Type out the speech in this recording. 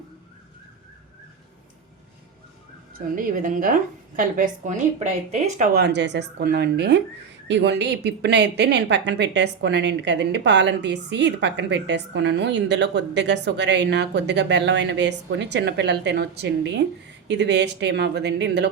చూడండి, ఈ విధంగా కలిపేసుకొని ఇప్పుడైతే స్టవ్ ఆన్ చేసేసుకుందామండి. ఇగోండి, ఈ పిప్పునైతే నేను పక్కన పెట్టేసుకున్నానండి కదండి. పాలను తీసి ఇది పక్కన పెట్టేసుకున్నాను. ఇందులో కొద్దిగా షుగర్ అయినా కొద్దిగా బెల్లం అయినా వేసుకొని చిన్నపిల్లలు తినొచ్చండి. ఇది వేస్ట్ ఏమవ్వదండి. ఇందులో.